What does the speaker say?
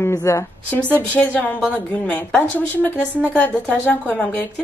Şimdi size bir şey diyeceğim ama bana gülmeyin. Ben çamaşır makinesine ne kadar deterjan koymam gerektiğini